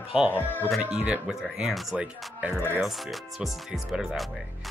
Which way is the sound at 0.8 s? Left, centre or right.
Right.